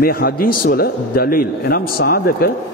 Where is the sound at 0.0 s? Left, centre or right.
Left.